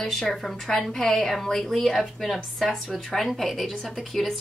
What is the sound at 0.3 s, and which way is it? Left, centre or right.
A woman's voice, centre.